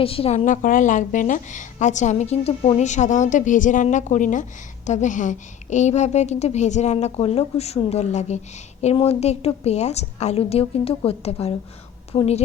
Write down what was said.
বেশি রান্না করা লাগবে না। আচ্ছা, আমি কিন্তু পনির সাধারণত ভেজে রান্না করি না, তবে হ্যাঁ, এইভাবে কিন্তু ভেজে রান্না করলেও খুব সুন্দর লাগে। এর মধ্যে একটু পেঁয়াজ আলু দিয়েও কিন্তু করতে পারো। পনিরের।